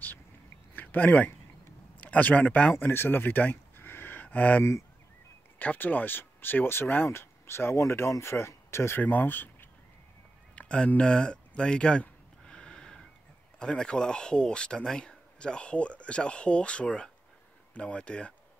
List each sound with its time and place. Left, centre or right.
0.7 s speech: left
2.7 s speech: left
9.0 s speech: left
10.5 s a sound: centre
13.6 s speech: centre